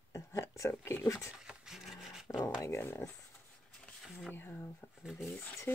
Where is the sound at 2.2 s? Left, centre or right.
Left.